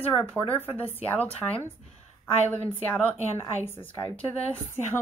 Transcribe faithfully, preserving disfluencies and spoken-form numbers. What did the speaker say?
Is a reporter for the Seattle Times. I live in Seattle and I subscribe to the Seattle